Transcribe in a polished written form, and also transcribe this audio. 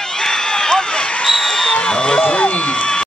Number 3.